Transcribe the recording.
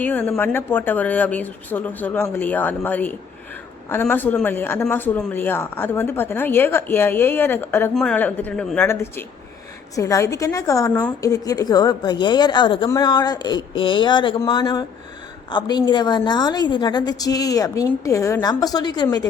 வந்து மண்ணை போட்டவர் அப்படின்னு சொல்லுவாங்க இல்லையா? அந்த மாதிரி சொல்லுவோம் இல்லையா? அந்த மாதிரி சொல்லுவோம் இல்லையா? அது வந்து பார்த்தீங்கன்னா ஏஆர் ரஹ்மானால் வந்துட்டு நடந்துச்சு, சரிங்களா? இதுக்கு என்ன காரணம்? இதுக்கு இப்போ ஏஆர் ரஹ்மான அப்படிங்கிறவனால இது நடந்துச்சு அப்படின்ட்டு நம்ம சொல்லிக்கிறோமே.